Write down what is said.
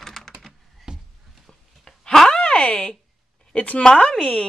Hi! It's Mommy.